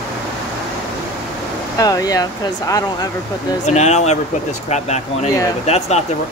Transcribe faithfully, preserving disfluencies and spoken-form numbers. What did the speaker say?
Oh yeah, because I don't ever put those in. And I don't ever put this crap back on anyway. Yeah. But that's not the.